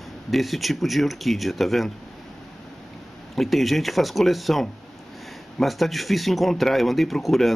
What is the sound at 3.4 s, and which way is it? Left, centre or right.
Speech, centre.